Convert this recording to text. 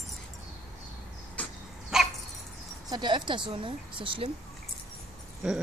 Das hat er öfter so, ne? Ist das schlimm?